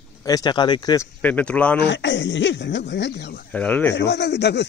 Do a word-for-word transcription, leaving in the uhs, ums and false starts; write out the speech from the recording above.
Astea care cresc pe, pentru la anul? Aia le nu, nu treabă. Alea le legi, nu? Dacă, dacă.